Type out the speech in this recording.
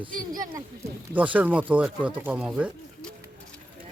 10-এর মতো, একটু এত কম হবে।